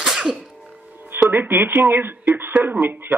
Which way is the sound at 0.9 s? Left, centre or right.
Right.